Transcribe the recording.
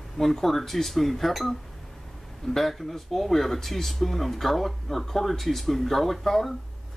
1/4 teaspoon pepper. And back in this bowl we have a teaspoon of garlic, or quarter teaspoon garlic powder.